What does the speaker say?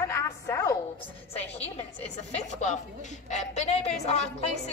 And ourselves. So humans is the fifth one. Bonobos are closely